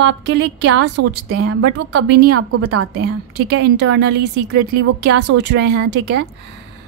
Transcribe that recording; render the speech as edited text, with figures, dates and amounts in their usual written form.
आपके लिए क्या सोचते हैं, बट वो कभी नहीं आपको बताते हैं, ठीक है। इंटरनली सीक्रेटली वो क्या सोच रहे हैं, ठीक है।